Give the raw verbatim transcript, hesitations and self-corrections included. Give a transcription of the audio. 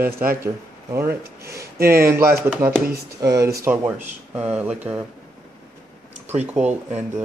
Best actor. All right. And last but not least, uh, the Star Wars, uh, like a prequel and. Uh,